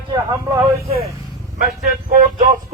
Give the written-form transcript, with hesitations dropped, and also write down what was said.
হামলা হয়েছে, magistrate court, জজ।